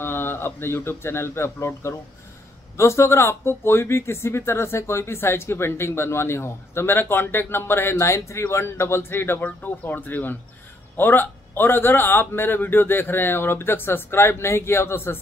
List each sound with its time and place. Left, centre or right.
0.0 s speech: left